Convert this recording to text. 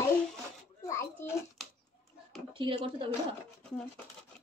ଠିକରେ କରୁଛୁ ତ ଭିଡ଼ିଓ?